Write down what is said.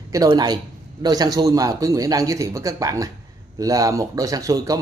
Cái đôi này, đôi Sansui mà Quý Nguyễn đang giới thiệu với các bạn này là một đôi Sansui có.